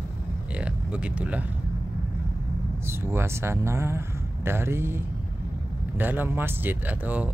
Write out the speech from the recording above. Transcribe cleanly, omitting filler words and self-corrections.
Ya, begitulah suasana dari dalam masjid atau